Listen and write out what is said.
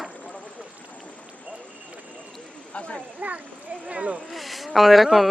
আমাদের এখন।